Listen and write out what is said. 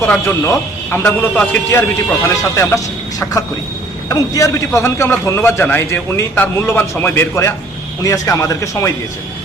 করার জন্য আমরা মূলত আজকে টিআরবিটি প্রধানের সাথে আমরা সাক্ষাৎ করি এবং টিআরবিটি প্রধানকে আমরা ধন্যবাদ জানাই যে উনি তার মূল্যবান সময় বের করে উনি আজকে আমাদেরকে সময় দিয়েছেন।